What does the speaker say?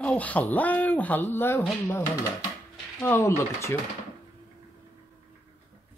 Oh, hello, hello, hello, hello. Oh, look at you.